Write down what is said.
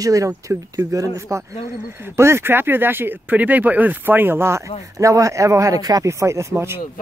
Usually don't do good in the spot. But this crappie was actually pretty big, but it was fighting a lot. I never ever had a crappie fight this much.